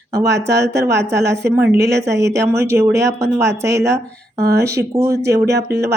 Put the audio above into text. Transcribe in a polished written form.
वाचाल तर वाचाल असे म्हणलेलेच आहे. त्यामुळे जेवढे आपण वाचायला शिकू, जेवढे आपल्याला.